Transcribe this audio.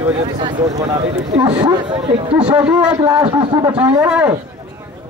21 होगी, एक लास्ट कुश्ती बची है।